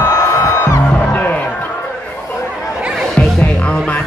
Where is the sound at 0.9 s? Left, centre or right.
Left.